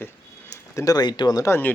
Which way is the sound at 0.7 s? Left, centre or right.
Left.